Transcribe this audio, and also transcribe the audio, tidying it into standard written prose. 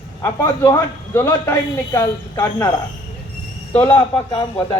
आपा जोहा जोला टाइम निकाल काढणारा तोला आपा काम વધારે.